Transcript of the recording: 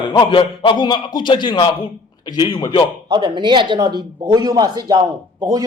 ငါပြောအခုငါအခုချက်ချင်းငါအခုအရေးယူမပြော ဟုတ်တယ်မနေ့ကကျွန်တော်ဒီပဲခူးရိုးမစစ်ကြောင်းပဲခူး။